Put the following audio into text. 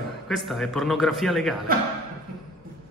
Questa è pornografia legale.